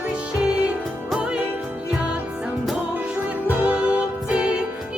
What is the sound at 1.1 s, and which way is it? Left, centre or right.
Music, centre.